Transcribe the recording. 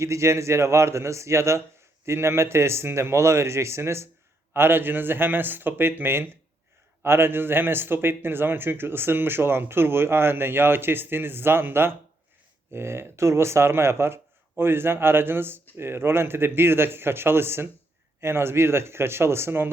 Gideceğiniz yere vardınız ya da dinlenme tesisinde mola vereceksiniz. Aracınızı hemen stop etmeyin. Aracınızı hemen stop ettiğiniz zaman, çünkü ısınmış olan turboyu aniden yağı kestiğiniz anda turbo sarma yapar. O yüzden aracınız rolantide 1 dakika çalışsın. En az 1 dakika çalışsın. Ondan